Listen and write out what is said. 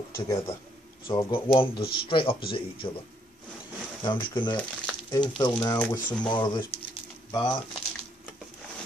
Together. So I've got one that's straight opposite each other. Now I'm just going to infill now with some more of this bark.